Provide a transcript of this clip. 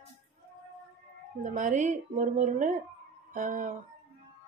இந்த மாதிரி மொறுமொறுன்னு.